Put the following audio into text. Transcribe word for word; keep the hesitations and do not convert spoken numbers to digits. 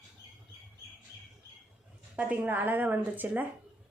பார்த்தீங்களா, அழகாக வந்துச்சுல்ல.